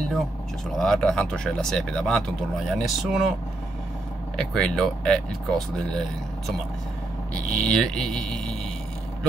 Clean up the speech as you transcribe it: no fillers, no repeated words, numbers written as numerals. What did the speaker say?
C'è sulla barra, tanto c'è la siepe davanti, non torna a nessuno. E quello è il coso del, insomma, lo